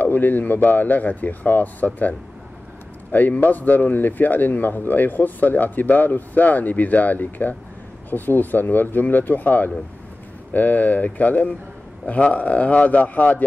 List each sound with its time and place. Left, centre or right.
0.0 s speech: left
3.1 s speech: left